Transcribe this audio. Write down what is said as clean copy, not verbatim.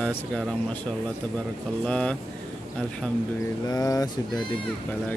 Sekarang Masya Allah, tabarakallah, alhamdulillah sudah dibuka lagi.